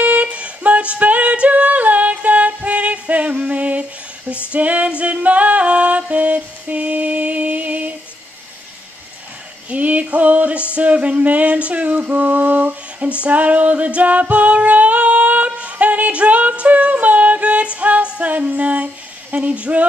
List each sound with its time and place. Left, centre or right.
0.0 s female singing: right
4.5 s music: right
9.7 s female singing: right
10.7 s a sound: right
13.2 s female singing: right
18.3 s a sound: right
19.3 s speech: right